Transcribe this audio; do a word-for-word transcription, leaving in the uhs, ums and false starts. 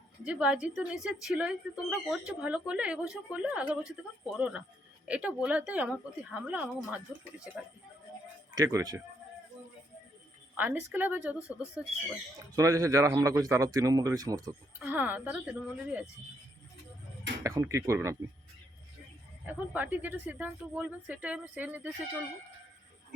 যে বাজি তো নিষেধ ছিলই, তো তোমরা করছো ভালো করলে, এবছর করলে আগের বছর থেকে আর করো না, এটা বলাতেই আমার প্রতি হামলা, আমাকে মারধর করেছে কালকে। কে করেছে? আনিস ক্লাবের যত সদস্য আছে সবাই। শোনা যাচ্ছে যারা হামলা করেছে তারা তৃণমূলেরই সমর্থক। হ্যাঁ, তারা তৃণমূলেরই আছে। এখন কি করবেন আপনি? এখন পার্টি যেটা সিদ্ধান্ত বলবেন সেটাই আমি সেই নির্দেশে চলবো।